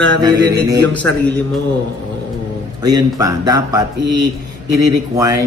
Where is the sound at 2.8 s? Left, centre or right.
Centre.